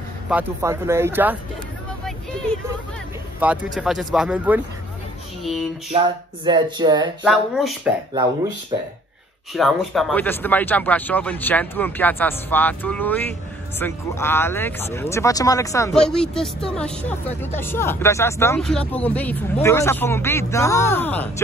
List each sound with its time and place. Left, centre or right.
0.3 s speech: centre
3.3 s speech: centre
5.4 s a sound: centre
6.0 s speech: centre
7.2 s speech: centre
8.7 s speech: centre
9.5 s speech: centre
15.9 s speech: centre